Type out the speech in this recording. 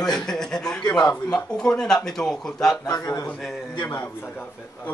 Bon, m kenbe avril la. Ou konnen n ap mete w an kontak, n ap fè w konnen sa k ap fèt.